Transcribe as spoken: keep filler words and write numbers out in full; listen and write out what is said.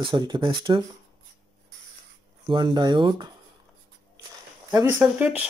sorry capacitor, one diode. Every circuit.